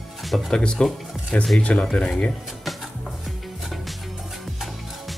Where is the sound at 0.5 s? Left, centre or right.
Centre.